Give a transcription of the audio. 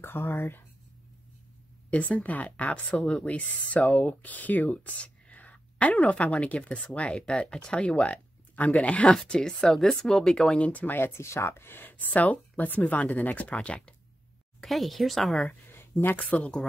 Card. Isn't that absolutely so cute? I don't know if I want to give this away, but I tell you what, I'm going to have to. So this will be going into my Etsy shop. So let's move on to the next project. Okay, here's our next little